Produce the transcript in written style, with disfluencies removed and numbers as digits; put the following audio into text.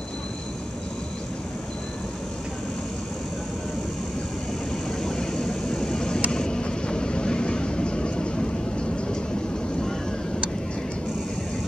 (no speech)